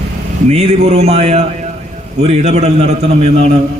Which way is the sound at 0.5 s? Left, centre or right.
Right.